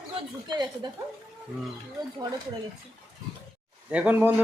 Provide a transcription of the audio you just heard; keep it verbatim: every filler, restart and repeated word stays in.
পুরো ঝুঁকে গেছে দেখো, পুরো ঝড়ে পড়ে গেছে। দেখুন বন্ধু।